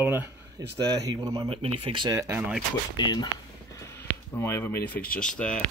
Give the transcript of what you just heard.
Is there, he one of my minifigs there, and I put in one of my other minifigs just there.